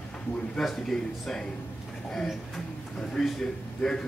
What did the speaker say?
who investigated same and have reached their